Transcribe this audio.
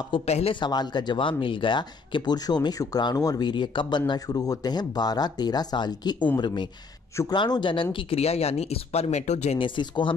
आपको पहले सवाल का जवाब मिल गया कि पुरुषों में शुक्राणु और वीर्य कब बनना शुरू होते हैं? 12-13 साल की उम्र में। शुक्राणु जनन की क्रिया यानी स्पर्मेटोजेनेसिस को हम